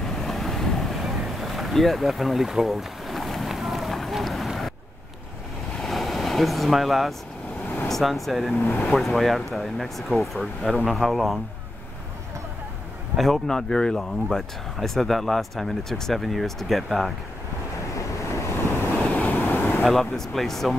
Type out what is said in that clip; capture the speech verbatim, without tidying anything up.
Yeah, definitely cold. This is my last sunset in Puerto Vallarta in Mexico for I don't know how long. I hope not very long, but I said that last time and it took seven years to get back. I love this place so much.